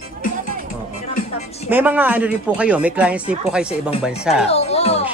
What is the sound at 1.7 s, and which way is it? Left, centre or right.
Speech, centre.